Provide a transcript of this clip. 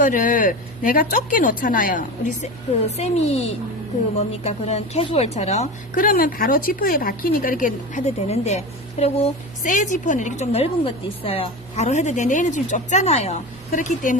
이거를 내가 좁게 놓잖아요. 우리 그 세미 그 뭡니까 그런 캐주얼처럼. 그러면 바로 지퍼에 박히니까 이렇게 해도 되는데, 그리고 새 지퍼는 이렇게 좀 넓은 것도 있어요. 바로 해도 되는데 얘는 지금 좁잖아요. 그렇기 때문에.